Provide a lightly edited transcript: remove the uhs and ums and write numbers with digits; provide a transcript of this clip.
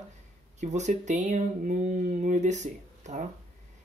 Que você tenha no EDC, tá?